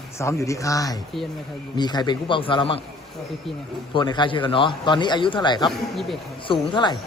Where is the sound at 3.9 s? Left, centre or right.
Centre.